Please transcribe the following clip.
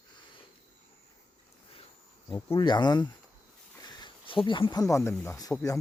꿀 양은 소비 한 판도 안 됩니다. 소비 한